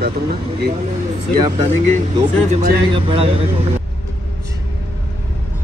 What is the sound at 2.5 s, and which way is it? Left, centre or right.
Speech, centre.